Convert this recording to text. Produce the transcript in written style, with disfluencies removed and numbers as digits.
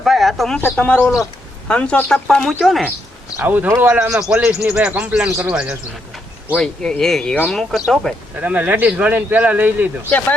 ભાઈ, આ તો હું છે તમારો ઓલો હંસો તપ્પા મૂક્યો ને. આવું થોડું હાલે, અમે પોલીસની ભાઈ કમ્પ્લેન કરવા જશું નકર. ઓય, એ એમ નું કરતો હો ભાઈ. તો તમે લેડીઝ ભણીને પેલા લઈ લીધું. તે ભાઈ.